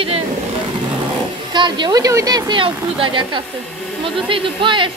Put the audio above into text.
Cardio, uite, uite să iau cruda de acasă. Mă dusei după aia.